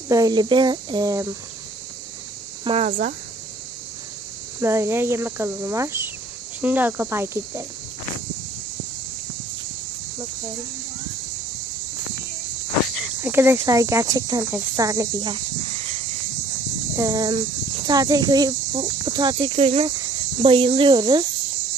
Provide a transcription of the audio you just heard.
Böyle bir mağaza. Böyle yemek alanı var. Şimdi Aquapark'a gidelim. Bakın. Arkadaşlar, gerçekten efsane bir yer. Tatil köyü, bu tatil köyüne bayılıyoruz.